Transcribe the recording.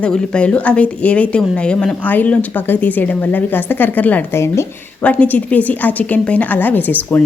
ఉల్లిపాయలు అవి ఏవైతే ఉన్నాయో మనం ఆయిల్లోంచి పక్కకు తీసేయడం వల్ల అవి కాస్త కరకరలాడతాయండి. వాటిని చితిపేసి ఆ చికెన్ పైన అలా వేసేసుకోండి.